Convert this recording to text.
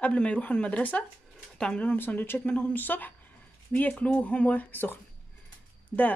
قبل ما يروحوا المدرسة، تعملوا لهم سندوتشات منهم الصبح وياكلوه هو سخن. ده.